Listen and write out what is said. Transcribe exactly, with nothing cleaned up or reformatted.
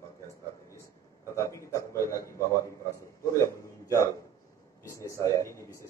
Yang strategis. Tetapi kita kembali lagi bahwa infrastruktur yang menunjang bisnis saya ini, bisnis.